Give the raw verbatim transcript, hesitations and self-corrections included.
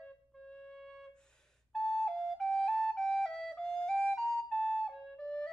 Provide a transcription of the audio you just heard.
(no speech)